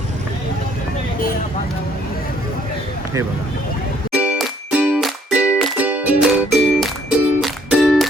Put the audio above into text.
हे बघा.